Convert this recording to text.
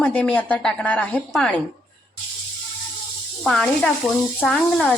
मध्ये मी आता टाकणार आहे पाणी. पाणी टाकून चांगलं.